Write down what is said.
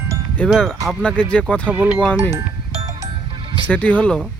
এবার আপনাকে যে কথা বলবো আমি, সেটি হলো।